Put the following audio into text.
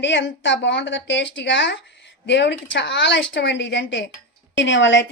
ఎంత బాగుంటుందో టేస్టీగా, దేవుడికి చాలా ఇష్టం అండి ఇదంటే. తినే వాళ్ళైతే.